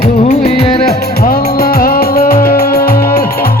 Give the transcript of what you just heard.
Yere Allah Allah.